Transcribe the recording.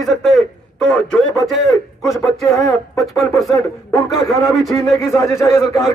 सकते, तो जो बचे कुछ बच्चे हैं 55%, उनका खाना भी छीनने की साजिश है ये सरकार।